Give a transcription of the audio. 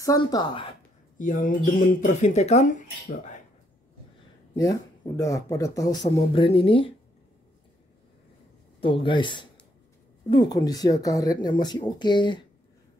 Santa yang demen perfintekan, nah, ya udah pada tahu sama brand ini. Tuh guys, aduh, kondisi karetnya masih oke.